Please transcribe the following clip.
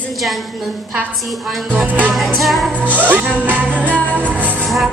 And gentlemen, Patsy, I'm going to be head.